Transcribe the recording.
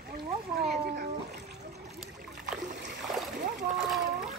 Aloha. Aloha.